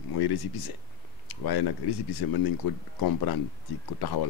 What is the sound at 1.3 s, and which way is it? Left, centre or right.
Speech, left.